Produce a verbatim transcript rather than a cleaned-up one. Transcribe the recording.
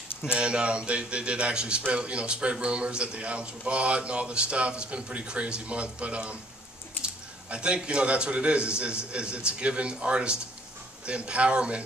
And um, they, they did actually spread, you know, spread rumors that the albums were bought and all this stuff. It's been a pretty crazy month, but um, I think, you know, that's what it is, is, is, is it's giving artists the empowerment.